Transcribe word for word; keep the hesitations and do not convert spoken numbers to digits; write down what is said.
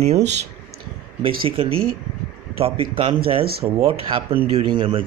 News. Basically, topic comes as what happened during emergency.